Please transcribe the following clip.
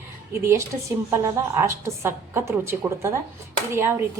ಇದು ಎಷ್ಟು ಸಿಂಪಲ್ ಅದ ಅಷ್ಟು ಸಖತ್ ರುಚಿ ಕೊಡ್ತದ. ಇದು ಯಾವ ರೀತಿ.